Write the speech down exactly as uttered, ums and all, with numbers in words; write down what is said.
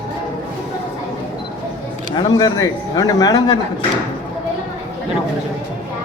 Madam గారిని ఏమండి, madam గారిని కొంచెం.